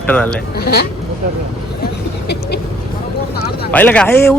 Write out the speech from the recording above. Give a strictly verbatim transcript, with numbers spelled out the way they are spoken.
झालंय. पाहिलं का? हे.